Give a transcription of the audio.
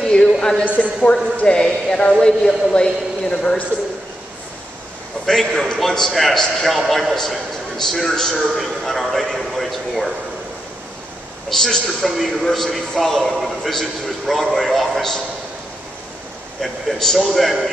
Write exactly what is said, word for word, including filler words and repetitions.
You on this important day at Our Lady of the Lake University. A banker once asked Cal Michelson to consider serving on Our Lady of the Lake's board. A sister from the university followed with a visit to his Broadway office, and, and so then